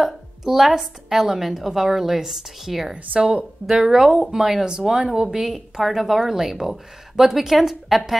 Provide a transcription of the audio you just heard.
Last element of our list here. So the row minus 1 will be part of our label, but we can't append.